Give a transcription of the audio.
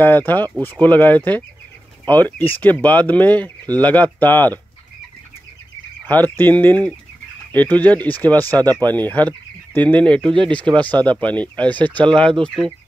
आया था उसको लगाए थे। और इसके बाद में लगातार हर 3 दिन A to Z, इसके बाद सादा पानी, हर 3 दिन A to Z, इसके बाद सादा पानी, ऐसे चल रहा है दोस्तों।